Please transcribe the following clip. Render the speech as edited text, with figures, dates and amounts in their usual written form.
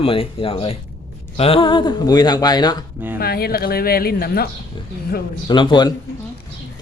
มื้อนี้พี่น้องเอ้ย บ่มีทางไปเนาะ แม่น มาเฮ็ดแล้วก็เลยแวะลิ้นนำเนาะ น้องน้ำฝน